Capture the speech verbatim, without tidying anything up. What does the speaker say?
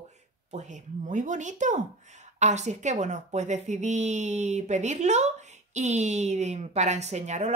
pues es muy bonito. Así es que bueno, pues decidí pedirlo y para enseñaros.